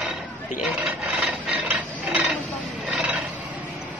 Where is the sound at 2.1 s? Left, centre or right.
Centre.